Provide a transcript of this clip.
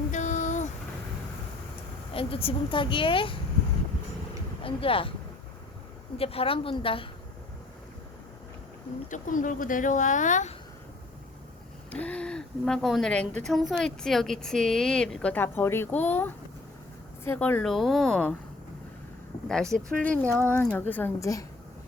앵두, 앵두 지붕 타기에? 앵두야, 이제 바람 분다. 조금 놀고 내려와. 엄마가 오늘 앵두 청소했지. 여기 집 이거 다 버리고 새 걸로. 날씨 풀리면 여기서 이제.